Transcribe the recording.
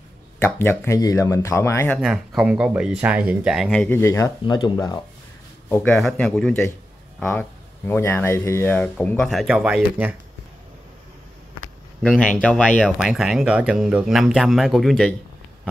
Cập nhật hay gì là mình thoải mái hết nha, không có bị sai hiện trạng hay cái gì hết, nói chung là ok hết nha cô chú anh chị. Đó, ngôi nhà này thì cũng có thể cho vay được nha. Ngân hàng cho vay khoảng cỡ chừng được 500 á cô chú anh chị.